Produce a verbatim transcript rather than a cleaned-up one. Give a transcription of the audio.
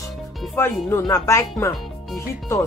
Before you know, na bike man e hit us.